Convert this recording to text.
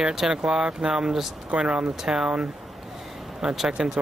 Here at 10 o'clock, now I'm just going around the town. I checked into